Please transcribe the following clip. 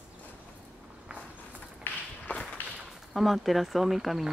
天照大神。